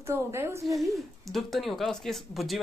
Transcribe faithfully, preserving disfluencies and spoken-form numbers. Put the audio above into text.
तो हो गए उसमें भी। दुख तो नहीं होगा उसकी भुज्जी।